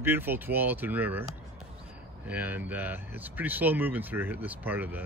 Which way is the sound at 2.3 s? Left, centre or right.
Centre.